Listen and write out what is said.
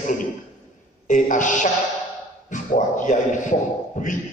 Cyclonique. Et à chaque fois qu'il y a une forte pluie,